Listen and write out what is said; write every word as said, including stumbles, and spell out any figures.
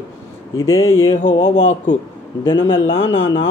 ఇదే యెహోవా వాక్కు. దినమెల్లా నా.